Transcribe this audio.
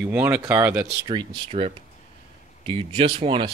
You want a car that's street and strip? Do you just want a